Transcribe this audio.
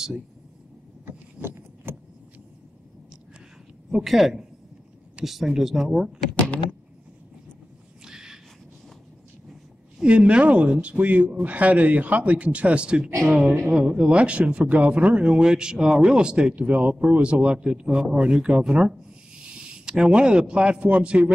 See. Okay, this thing does not work. All right. In Maryland, we had a hotly contested election for governor in which a real estate developer was elected our new governor. And one of the platforms he